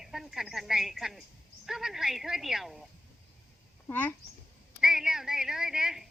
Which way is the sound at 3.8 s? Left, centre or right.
Left.